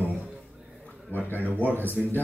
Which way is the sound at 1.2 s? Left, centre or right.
Left.